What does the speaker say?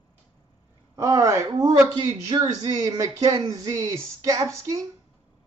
All right, rookie jersey, Mackenzie Skapski.